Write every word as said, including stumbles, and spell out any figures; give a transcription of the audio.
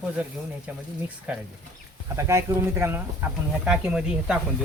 Disposer घेऊन ह्याच्यामध्ये mix करायचे. आता काय करू मित्रांनो, आपण ह्या टाकीमध्ये हे टाकून देऊ.